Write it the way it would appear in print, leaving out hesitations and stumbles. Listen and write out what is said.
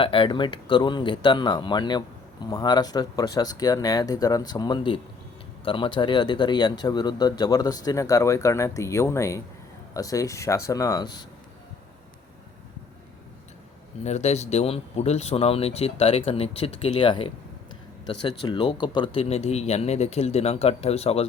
Admit करून घेताना माननीय महाराष्ट्र प्रशासकीय न्यायाधिकरण संबंधित कर्मचारी, अधिकारी यांच्या विरुद्ध जबरदस्तीने कारवाई करण्यात येऊ नये असे शासनास निर्देश देऊन पुढील सुनावणीची तारीख निश्चित केली आहे. तसेच लोकप्रतिनिधी यांनी देखील दिनांक 28 ऑगस्ट.